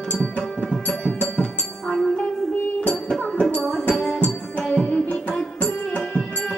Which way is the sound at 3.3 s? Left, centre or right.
Centre.